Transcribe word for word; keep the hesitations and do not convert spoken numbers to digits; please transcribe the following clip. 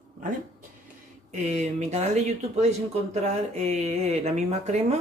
¿Vale? Eh, en mi canal de YouTube podéis encontrar eh, la misma crema.